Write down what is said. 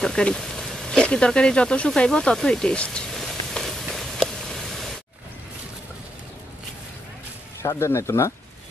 তরকারি, শুটকি তরকারি যত শুকাইব ততই টেস্ট। সার দেন নাই তো না?